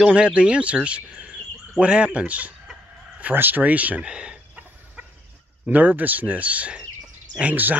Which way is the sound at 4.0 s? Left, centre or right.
Centre.